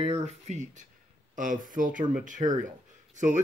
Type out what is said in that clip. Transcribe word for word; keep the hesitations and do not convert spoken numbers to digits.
Feet of filter material. So